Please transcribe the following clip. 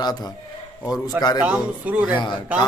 था और उस कार्य को शुरू रहता।